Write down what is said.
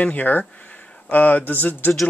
In here, the digital